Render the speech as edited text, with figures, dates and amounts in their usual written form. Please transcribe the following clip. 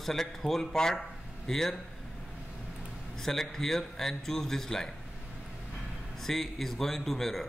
Select whole part here, select here and choose this line. See, is going to mirror.